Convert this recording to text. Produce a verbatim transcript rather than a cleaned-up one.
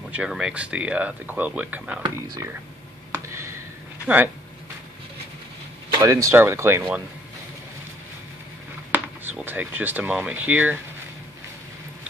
Whichever makes the, uh, the coiled wick come out easier. Alright, so I didn't start with a clean one. So we'll take just a moment here.